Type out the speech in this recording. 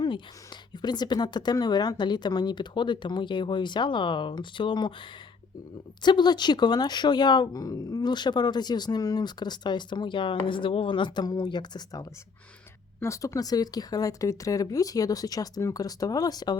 І, в принципі, надто темний варіант на літо мені підходить, тому я його і взяла. В цілому, це було очікувано, що я лише пару разів з ним скористаюсь, тому я не здивована тому, як це сталося. Наступне — це рідкий хайлайтер від Rare Beauty. Я досить часто ним користувалась, але